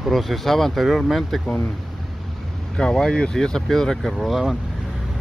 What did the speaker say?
Procesaba anteriormente con caballos y esa piedra que rodaban.